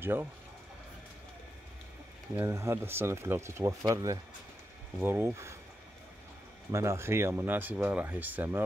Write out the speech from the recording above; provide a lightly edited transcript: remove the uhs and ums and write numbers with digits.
الجو. يعني هذا الصنف لو تتوفر له ظروف مناخية مناسبة راح يستمر.